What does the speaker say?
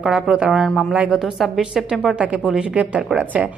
করা প্রতারণার মামলায় গত 26 সেপ্টেম্বর তাকে পুলিশ গ্রেপ্তার করেছে।